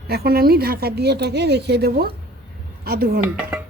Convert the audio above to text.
এখন আমি ঢাকা দিয়ে এটাকে রেখে দেবো আধ ঘন্টা।